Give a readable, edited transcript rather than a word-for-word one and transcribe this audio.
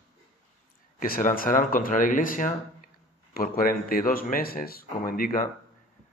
Que se lanzarán contra la Iglesia por 42 meses, como indica.